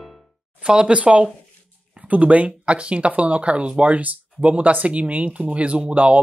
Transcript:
Fala pessoal, tudo bem? Aqui quem está falando é o Carlos Borges. Vamos dar seguimento no resumo da obra.